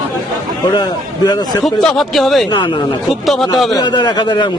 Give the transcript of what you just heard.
ওটা 2000। খুব তফাৎ কি হবে? না না না, খুব তফাৎ হবে না। 2000 1000।